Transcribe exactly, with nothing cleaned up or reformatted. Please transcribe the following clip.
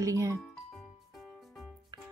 ली हैं।